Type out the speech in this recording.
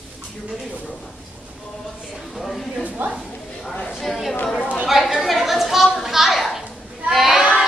You're really a robot. What? All right. All right, everybody, let's call for Kaya.